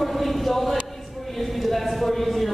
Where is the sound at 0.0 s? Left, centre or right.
Centre.